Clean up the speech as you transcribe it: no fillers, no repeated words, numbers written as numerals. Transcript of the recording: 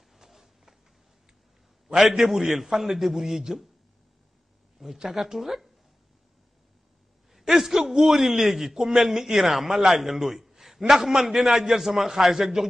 Waaye débrouiller, fan la débrouiller jëm? Mooy cagatul rek. Est-ce que góor yi léegi ku mel ni Iran, ma laaj la ndooy, ndax man dinaa jël sama xaalis rek jox.